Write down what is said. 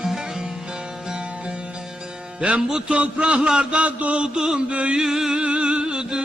Ben bu topraklarda doğdum büyüdüm.